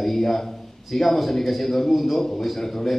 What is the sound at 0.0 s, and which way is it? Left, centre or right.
A man's voice, centre.